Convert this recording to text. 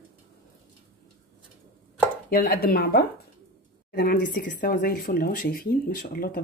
يلا نقدم مع بعض. كده أنا عندي الستيك استوى زي الفل اهو، شايفين ما شاء الله.